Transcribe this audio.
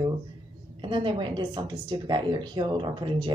And then they went and did something stupid, got either killed or put in jail.